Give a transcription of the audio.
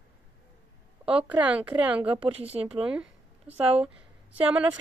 O creangă, pur și simplu. Sau seamănă.